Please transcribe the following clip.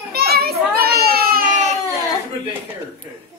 It's a good daycare.